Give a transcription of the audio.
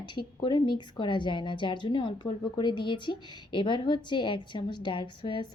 ঠিক করে মিক্স করা যায় না, যার জন্য অল্প অল্প করে দিয়েছি। এবার হচ্ছে 1 চামচ ডার্ক সয়া।